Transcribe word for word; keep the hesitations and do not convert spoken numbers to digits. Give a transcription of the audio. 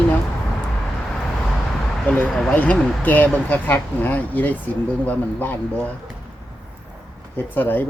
เนาะ ก็เลยเอาไว้ให้มันแก่เบิ่งคักๆนะอีได้สิมเบิ่งว่ามันหวานบ่ เฮ็ดซะได